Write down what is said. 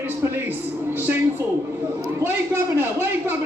British police, shameful. Why are you grabbing her? Why are you grabbing